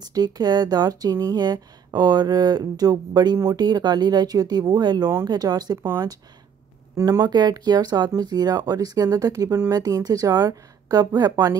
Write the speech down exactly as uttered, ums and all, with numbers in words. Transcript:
Stick है, दालचीनी है और जो बड़ी मोटी काली इलायची होती है वो है, लौंग है चार से पाँच, नमक ऐड किया और साथ में ज़ीरा। और इसके अंदर तकरीबन मैं तीन से चार कप है पानी।